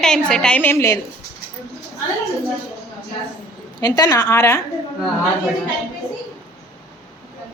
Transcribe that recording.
Times time ఏం లేదు. ఎంతనా? ఆరా?